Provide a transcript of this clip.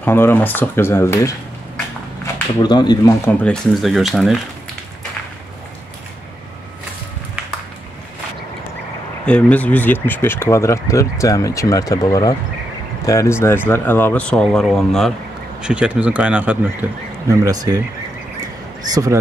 Panoraması çox gözəldir. Buradan idman kompleksimiz də görsənir. Evimiz 175 kvadratdır, cəmi 2 mərtəbə olaraq. Dəyərli izləyicilər, əlavə suallar olanlar şirkətimizin qaynar xətt nömrəsi.